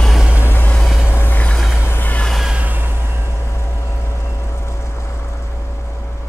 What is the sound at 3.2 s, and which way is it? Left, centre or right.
Vehicle, left.